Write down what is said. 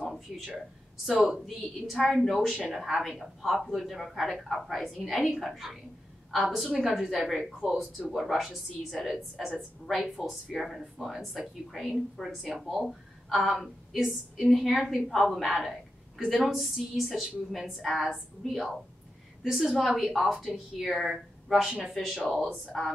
Own future. So the entire notion of having a popular democratic uprising in any country, but certainly countries that are very close to what Russia sees as its rightful sphere of influence, like Ukraine, for example, is inherently problematic because they don't see such movements as real. This is why we often hear Russian officials,